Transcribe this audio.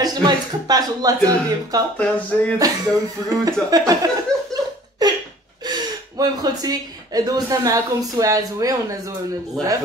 باش ما يتقطعش والله تا غادي يبقى. الطيارة الجاية تبداو الفروته. المهم خوتي، دوزنا معكم سواعه زوينة زوينة بزاف.